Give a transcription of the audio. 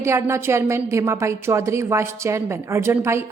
યાર્ડના chairman Bhemabhai Chaudhary, vice chairman Arjanbhai.